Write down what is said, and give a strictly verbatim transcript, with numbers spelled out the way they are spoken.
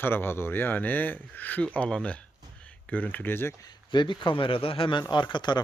Tarafa doğru, yani şu alanı görüntüleyecek ve bir kamerada hemen arka taraf.